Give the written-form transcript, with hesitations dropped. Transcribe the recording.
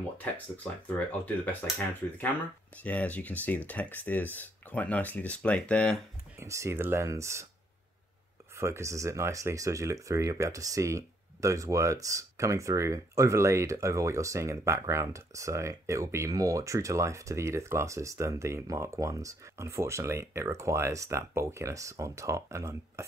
What text looks like through it. I'll do the best I can through the camera. So yeah, as you can see, the text is quite nicely displayed there. You can see the lens focuses it nicely, so as you look through, you'll be able to see those words coming through, overlaid over what you're seeing in the background, so it will be more true to life to the Edith glasses than the Mark 1s. Unfortunately, it requires that bulkiness on top, and I